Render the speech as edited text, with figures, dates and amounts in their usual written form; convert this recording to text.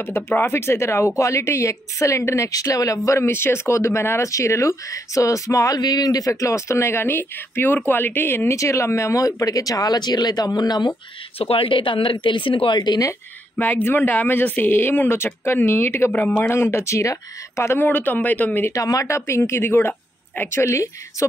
పెద్ద ప్రాఫిట్స్ అయితే రావు. Quality excellent, next level, ఎవ్వరు మిస్ చేసుకోవద్దు బెనారస్ చీరలు. So small weaving డిఫెక్ట్లో వస్తున్నాయి కానీ ప్యూర్ క్వాలిటీ. ఎన్ని చీరలు అమ్మామో ఇప్పటికే చాలా చీరలు అయితే అమ్మున్నాము. సో క్వాలిటీ అయితే అందరికి తెలిసిన క్వాలిటీనే. మ్యాక్సిమం డ్యామేజెస్ ఏముండవు, చక్కగా నీట్గా బ్రహ్మాండంగా ఉంటుంది చీర. 1399, టమాటా పింక్ ఇది కూడా యాక్చువల్లీ. సో.